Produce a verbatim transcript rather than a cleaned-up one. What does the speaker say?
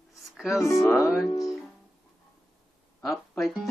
Сказать о.